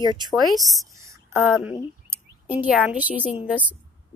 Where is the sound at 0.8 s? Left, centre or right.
Centre.